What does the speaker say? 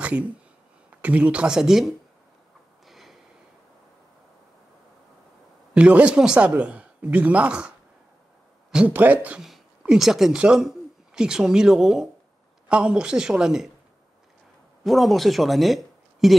Gmilut Hasadim, le responsable du Gmach vous prête une certaine somme, fixons 1000 euros, à rembourser sur l'année. Vous le remboursez sur l'année, il est